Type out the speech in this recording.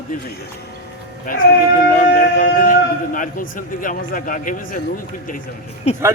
দিন হয়ে গেছে। কাল ছুটির দিন বের করে দিনে কিন্তু নারকেল সেল থেকে আমার যা গা ঘেমেছে, লুঙ্গি খুলতে হয়েছে আমার।